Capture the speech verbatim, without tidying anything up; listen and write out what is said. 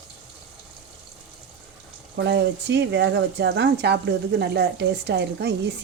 குழைய வச்சு வேக வச்சா தான் சாப்பிடுறதுக்கு நல்ல டேஸ்ட்டாக இருக்கும். ஈஸி.